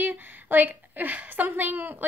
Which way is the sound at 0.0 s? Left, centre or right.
Right.